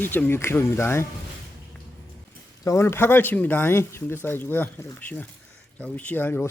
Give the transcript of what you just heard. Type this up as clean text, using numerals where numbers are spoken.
2.6kg입니다. 자, 오늘 파갈치입니다. 중대 사이즈고요. 이렇게 보시면, 자, 우리 씨알.